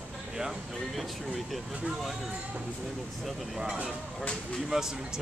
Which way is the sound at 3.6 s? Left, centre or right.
Right.